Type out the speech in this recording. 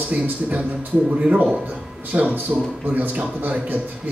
STIM-stipendium 2 år i rad. Sen så började Skatteverket.